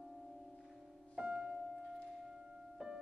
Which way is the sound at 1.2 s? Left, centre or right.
Centre.